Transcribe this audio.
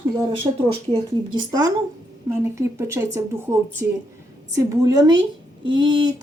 Зараз ще трошки я хліб дістану. У мене хліб печеться в духовці цибуляний і.